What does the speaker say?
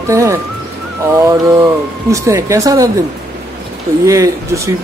हैं और पूछते हैं कैसा रहा दिन। तो ये जो स्वीपर।